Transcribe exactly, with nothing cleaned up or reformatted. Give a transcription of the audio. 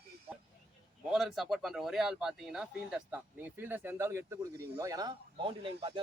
பவுலருக்கு support பண்ற ஒரே ஆள் பார்த்தீங்கன்னா ஃபீல்டர்ஸ் தான். நீங்க ஃபீல்டர்ஸ் எந்த அளவுக்கு எடுத்து கொடுக்குறீங்களோ, ஏன்னா பவுண்டரி லைன் பார்த்தீங்கன்னா.